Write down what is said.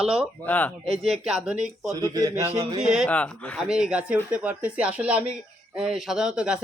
ভালো। এই যে একটি আধুনিক পদ্ধতির মেশিন দিয়ে আমি এই গাছে উঠতে পারতেছি। আসলে আমি সাধারণত গাছে।